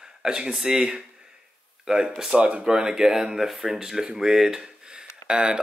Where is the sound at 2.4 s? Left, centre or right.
Right.